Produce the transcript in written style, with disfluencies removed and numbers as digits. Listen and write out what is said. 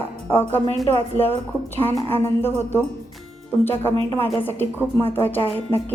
Comment वाचल्यावर खूप छान आनंद होतो. तुमच्या कमेंट माझ्यासाठी खूप महत्त्वाच्या आहेत. नक्की.